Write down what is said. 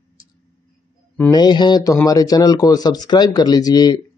नए हैं तो हमारे चैनल को सब्सक्राइब कर लीजिए।